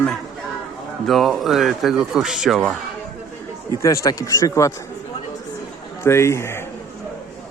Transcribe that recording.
Do tego kościoła. I też taki przykład tej.